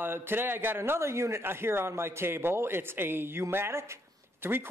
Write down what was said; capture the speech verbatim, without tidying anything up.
Uh, today I got another unit here on my table. It's a U-matic three.